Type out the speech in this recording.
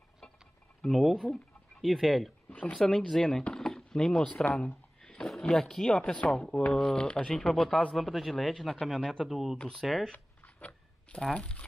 Novo e velho. Não precisa nem dizer, né? Nem mostrar, né? E aqui, ó, pessoal, a gente vai botar as lâmpadas de LED na caminhoneta do Sérgio, tá?